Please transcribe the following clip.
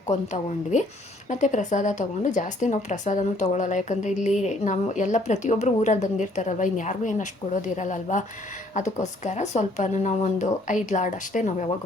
ತೊಗೊಂಡ್ವಿ. ಮತ್ತು ಪ್ರಸಾದ ತೊಗೊಂಡು, ಜಾಸ್ತಿ ನಾವು ಪ್ರಸಾದನೂ ತೊಗೊಳ್ಳಲ್ಲ, ಯಾಕಂದರೆ ಇಲ್ಲಿ ನಮ್ಮ ಎಲ್ಲ ಪ್ರತಿಯೊಬ್ಬರು ಊರಲ್ಲಿ ಬಂದಿರ್ತಾರಲ್ವ, ಇನ್ನು ಯಾರಿಗೂ ಏನು ಅಷ್ಟು ಕೊಡೋದಿರಲ್ಲಲ್ವ. ಅದಕ್ಕೋಸ್ಕರ ಸ್ವಲ್ಪ ನಾವೊಂದು 5 ಲಾಡು ಅಷ್ಟೇ ನಾವು ಯಾವಾಗ.